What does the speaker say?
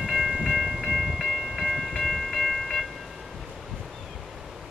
(no speech)